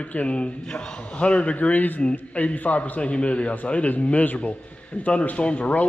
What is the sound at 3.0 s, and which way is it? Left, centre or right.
Speech, left.